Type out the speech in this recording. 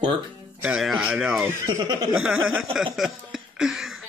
Work. Yeah, I know.